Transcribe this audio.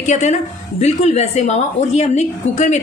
आते हैं ना, बिल्कुल वैसे मावा। और ये हमने कुकर में।